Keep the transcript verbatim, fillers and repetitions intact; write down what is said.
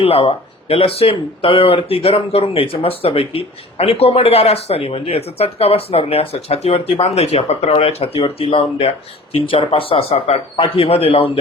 लावा. याला सेम तव्यावरती गरम करून घ्यायचं मस्तपैकी आणि कोमटगार असताना, म्हणजे याचा चटका बसणार नाही असं छातीवरती बांधायची. या पत्रावळ्या छातीवरती लावून द्या, तीन चार पाच सहा सात आठ पाठीमध्ये लावून द्या.